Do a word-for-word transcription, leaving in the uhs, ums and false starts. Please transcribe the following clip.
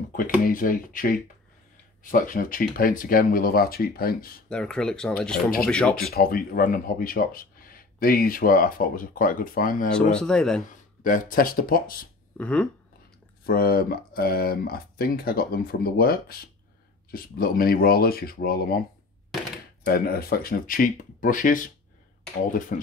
Quick and easy, cheap. Selection of cheap paints again. We love our cheap paints. They're acrylics, aren't they? Just from Uh, just, hobby shops? Just hobby, random hobby shops. These were, I thought, was a quite a good find. They're, uh, So what are they then? They're tester pots. Mm-hmm. From, um, I think I got them from the Works. Just little mini rollers, just roll them on. Then a selection of cheap brushes, all different